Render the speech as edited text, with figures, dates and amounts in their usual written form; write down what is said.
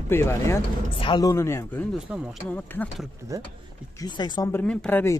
Variant. Salonini ham ko'ring, do'stlar, mashina umuman tiniq turibdi-da. 281 ming пробег.